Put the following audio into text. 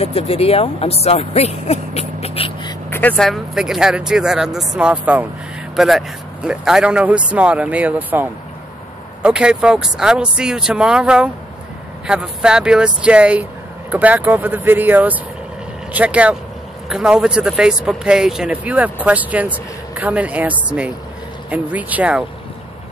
At the video, I'm sorry, because I haven't figured how to do that on the smartphone. But I don't know who's smarter, me or the phone. Okay, folks, I will see you tomorrow. Have a fabulous day. Go back over the videos. Check out, come over to the Facebook page. And if you have questions, come and ask me and reach out.